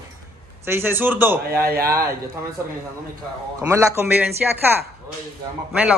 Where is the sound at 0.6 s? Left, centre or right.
Centre.